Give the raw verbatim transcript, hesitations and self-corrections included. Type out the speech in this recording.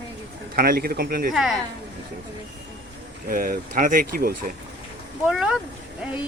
থানায় লিখিত কমপ্লেন দিয়েছে? হ্যাঁ। আহ, থানা থেকে কি বলছে? বললো এই।